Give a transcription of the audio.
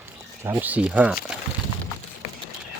สาม สี่ ห้า